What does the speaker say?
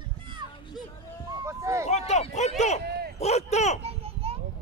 Prends le temps, prends le temps, prends le temps.